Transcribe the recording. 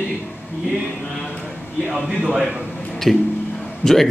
ये अवधि दोबारा। ठीक, जो।